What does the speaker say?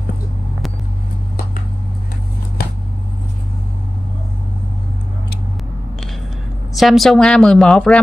Samsung A11 RAM.